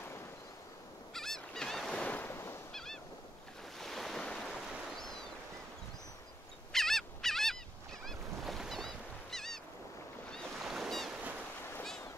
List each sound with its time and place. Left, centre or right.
1.1 s fowl: centre
2.0 s a sound: left
2.3 s fowl: left
2.7 s goose: centre
3.7 s waves: centre
6.7 s fowl: centre
10.6 s boat: centre